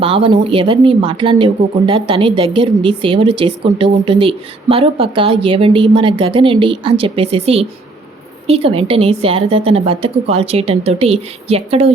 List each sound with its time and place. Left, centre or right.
0.0 s a woman's voice: right